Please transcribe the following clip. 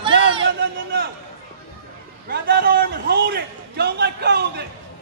No, no, no, no, no. Grab that arm and hold it. Don't let go of it.